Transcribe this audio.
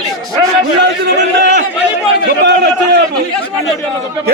ಉಳ್ಳಾಲ್ತಿನ ಮಂಡೆ.